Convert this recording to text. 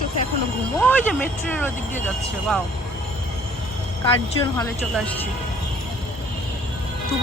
চোখে এখনো ঘুম। ওই যে মেট্রোর ওদিক দিয়ে যাচ্ছে। ওয়াও, কার্জন হলে চলে আসছি।